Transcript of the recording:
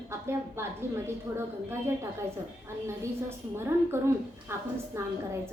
आपल्या बादलीमध्ये थोडं गंगाजल टाकायचं आणि नदीचं स्मरण करून आपण स्नान करायचं.